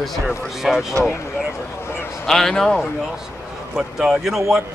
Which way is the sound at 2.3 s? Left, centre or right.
Centre.